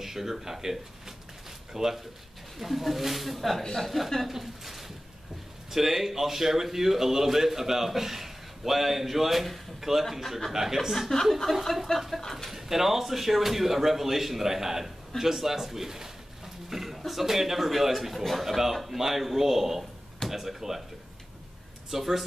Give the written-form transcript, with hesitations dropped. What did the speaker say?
Sugar packet collector. Today, I'll share with you a little bit about why I enjoy collecting sugar packets. And I'll also share with you a revelation that I had just last week. Something I'd never realized before about my role as a collector. So first